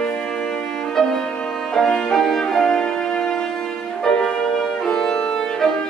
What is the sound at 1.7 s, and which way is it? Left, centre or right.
Violin, centre.